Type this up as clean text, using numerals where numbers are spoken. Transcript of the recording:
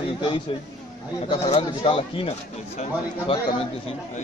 Usted dice ahí, la casa grande que está en la esquina. Exactamente, sí.